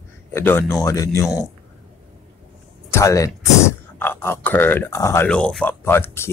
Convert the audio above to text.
You done know the new talent occurred all over podcast.